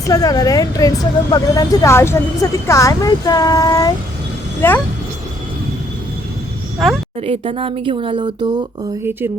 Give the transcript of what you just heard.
ला जाणार आहे. ट्रेन्सला जाऊन बघणार आमच्या राजनंदिनीसाठी काय मिळत आहे. तर येताना आम्ही घेऊन आलो होतो हे चिरमुरे.